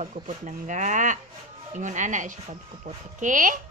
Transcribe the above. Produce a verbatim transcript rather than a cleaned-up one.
Pagkupot langga. Ingon ana siya pagkupot, okay?